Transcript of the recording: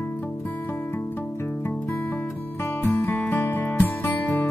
(no speech)